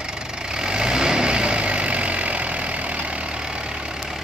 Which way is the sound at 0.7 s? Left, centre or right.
Centre.